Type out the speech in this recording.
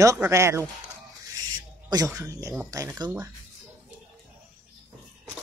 Nhớt nó ra luôn. Ôi giời, dạng một tay nó cứng quá.